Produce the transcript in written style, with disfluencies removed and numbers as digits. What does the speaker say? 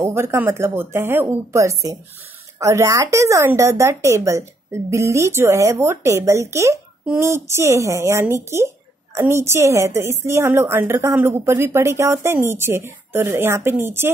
Over का मतलब होता है ऊपर से। और rat is under the table, बिल्ली जो है वो टेबल के नीचे है, यानी कि नीचे है, तो इसलिए हम लोग अंडर का हम लोग ऊपर भी पढ़े क्या होता है, नीचे, तो यहाँ पे नीचे।